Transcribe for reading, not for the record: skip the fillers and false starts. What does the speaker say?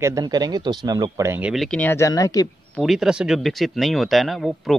अध्ययन करेंगे तो उसमें हम लोग पढ़ेंगे भी, लेकिन यहाँ जानना है कि पूरी तरह से जो विकसित नहीं होता है ना वो प्रो।